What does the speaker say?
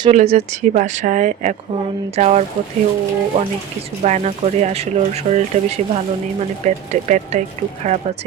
চলে যাচ্ছি বাসায়। এখন যাওয়ার পথে ও অনেক কিছু বায়না করে। আসলে ওর শরীরটা বেশি ভালো নেই, মানে পেটটা একটু খারাপ আছে।